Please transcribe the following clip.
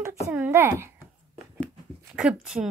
붙이는데 급진.